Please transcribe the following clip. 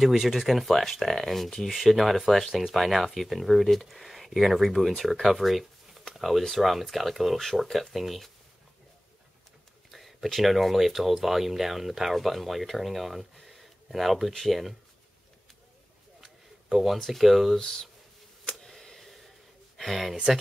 Do is you're just going to flash that, and you should know how to flash things by now if you've been rooted. You're going to reboot into recovery. With this ROM, it's got like a little shortcut thingy. But you know, normally you have to hold volume down and the power button while you're turning on, and that'll boot you in. But once it goes, any second.